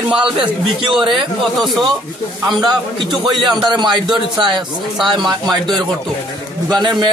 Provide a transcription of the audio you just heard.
মাল বিক্রি করে, অথচ আমরা কিছু কইলে আমরা মাইরধর চায়, মাইরধর করতো। দোকানের।